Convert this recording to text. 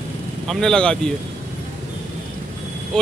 हमने लगा दिए।